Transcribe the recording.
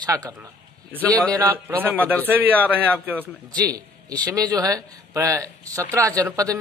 करना, ये मेरा प्रमुख मदरसे भी आ रहे हैं आपके उसमें। जी, इसमें जो है 17 जनपद।